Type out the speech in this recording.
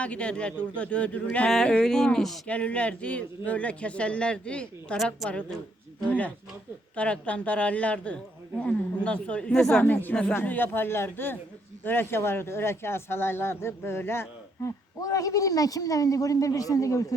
Giderlerdi orada dövdürürlerdi. He, öyleymiş. Gelirlerdi böyle keserlerdi. Tarak vardı böyle. Taraktan dararlardı. Ondan sonra Ne zahmet, ne zahmet. Üçlü yaparlardı. Öreke vardı. Öreke asalarlardı böyle. Orayı bileyim ben kimden önce göreyim, ben birisini de göreyim.